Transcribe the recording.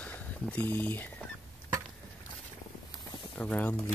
Around.